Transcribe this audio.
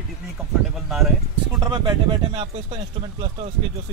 इतनी कंफर्टेबल ना रहे। स्कूटर पर बैठे बैठे मैं आपको इसका इंस्ट्रूमेंट क्लस्टर, उसके जो